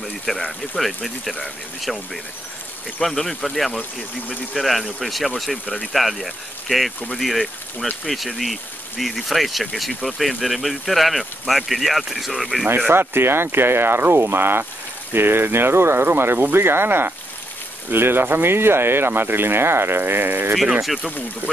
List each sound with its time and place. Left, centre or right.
0.5 s speech: centre
3.0 s speech: centre
12.9 s speech: right
20.8 s speech: centre